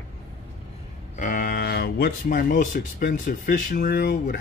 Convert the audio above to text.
What's my most expensive fishing reel? Would